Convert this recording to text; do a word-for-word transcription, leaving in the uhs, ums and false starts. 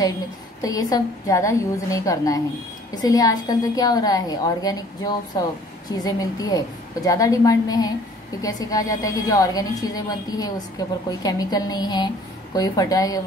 में, तो ये सब ज़्यादा यूज़ नहीं करना है। इसीलिए आजकल तो क्या हो रहा है, ऑर्गेनिक जो सब चीज़ें मिलती है वो ज़्यादा डिमांड में है, क्योंकि ऐसे कहा जाता है कि जो ऑर्गेनिक चीज़ें बनती है उसके ऊपर कोई केमिकल नहीं है, कोई फर्टिलाइजर।